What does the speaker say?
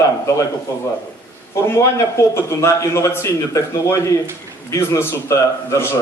Там, далеко позаду. Формування попиту на інноваційні технології бізнесу та держави.